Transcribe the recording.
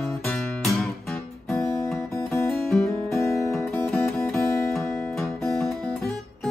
(no speech)